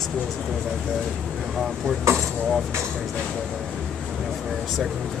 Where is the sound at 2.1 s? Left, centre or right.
Right.